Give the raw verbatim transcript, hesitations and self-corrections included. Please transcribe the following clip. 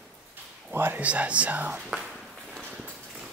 What is that sound?